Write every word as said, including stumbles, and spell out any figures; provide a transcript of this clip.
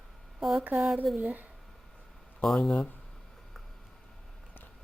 Hava karardı bile. Aynen.